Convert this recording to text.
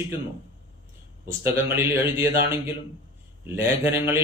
പുസ്തകങ്ങളിൽ എഴുതിയതാണെങ്കിലും ലേഖനങ്ങളിൽ.